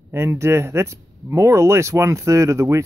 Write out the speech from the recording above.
And that's more or less 1/3 of the width.